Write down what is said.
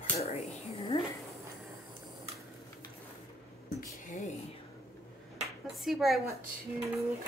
Part right here. Okay. Let's see where I want to